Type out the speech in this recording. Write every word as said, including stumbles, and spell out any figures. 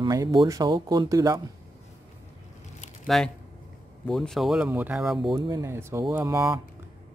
Máy bốn số côn tự động. Đây, bốn số là một hai ba bốn với này số mo.